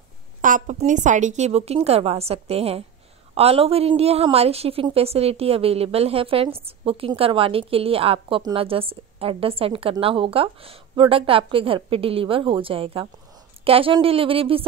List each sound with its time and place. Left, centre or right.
0.4 s a woman's voice: right